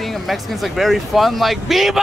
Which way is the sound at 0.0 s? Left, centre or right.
Centre.